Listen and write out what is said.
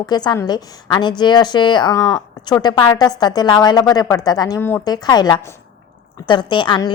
ओकेच आणले आणि जे असे छोटे पार्ट असतात ते लावायला बरे पडतात आणि मोठे खायला, तर ते आणले.